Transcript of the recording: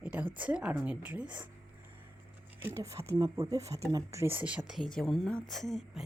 এটা হচ্ছে আড়ংয়ের ড্রেস। এটা ফাতিমা পরবে। ফাতিমার ড্রেসের সাথে এই যে ওড়না আছে।